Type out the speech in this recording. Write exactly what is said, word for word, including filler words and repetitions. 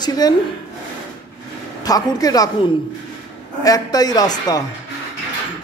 ছিলেন, ঠাকুরকে ডাকুন, একটাই রাস্তা।